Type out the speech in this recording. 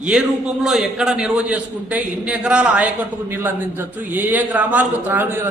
ఏ రూపంలో ఎక్కడ నిల్వ చేసుకుంటే ఎన్ని ఎకరాల ఆయకట్టుకు నీళ్లు అందించవచ్చు, ఏ ఏ గ్రామాలకు త్రాగునీరు.